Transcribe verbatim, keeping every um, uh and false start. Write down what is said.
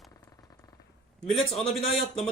Millet ana binaya atlamadı.